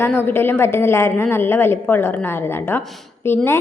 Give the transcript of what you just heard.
നോക്കിയിട്ടൊന്നും പറ്റുന്നില്ലായിരുന്നു. നല്ല വലിപ്പമുള്ള ഒരെണ്ണമായിരുന്നു കേട്ടോ. പിന്നെ.